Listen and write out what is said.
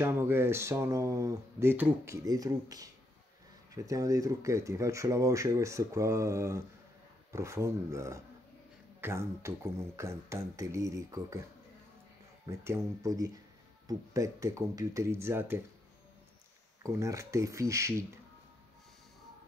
Diciamo che sono dei trucchi, dei trucchi. Ci mettiamo dei trucchetti, faccio la voce questa qua profonda, canto come un cantante lirico, che mettiamo un po' di puppette computerizzate con artifici.